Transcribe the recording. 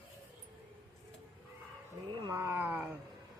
మా.